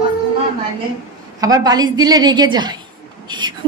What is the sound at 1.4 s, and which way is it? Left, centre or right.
A woman's voice, centre.